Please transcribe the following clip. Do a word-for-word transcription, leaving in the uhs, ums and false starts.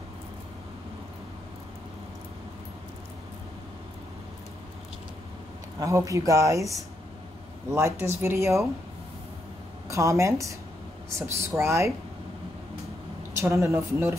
I hope you guys like this video, comment, subscribe, turn on the notification.